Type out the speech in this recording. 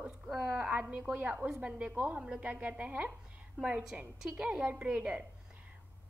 उस आदमी को या उस बंदे को हम लोग क्या कहते हैं? मर्चेंट, ठीक है, या ट्रेडर।